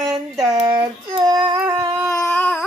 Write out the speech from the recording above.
大家。